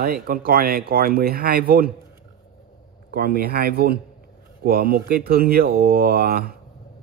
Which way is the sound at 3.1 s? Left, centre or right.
Right.